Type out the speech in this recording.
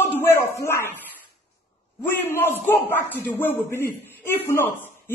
Way of life. We must go back to the way we believe. If not,